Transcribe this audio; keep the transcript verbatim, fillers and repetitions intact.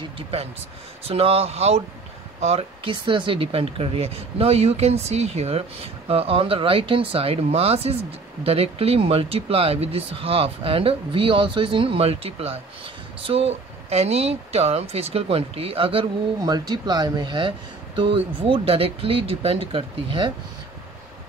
Depends. So now how और किस तरह से डिपेंड कर रही है? Now you can see here on the right hand side, mass is directly multiply with this half and v also is in multiply. So any term, physical quantity, अगर वो multiply में है तो वो डायरेक्टली डिपेंड करती है।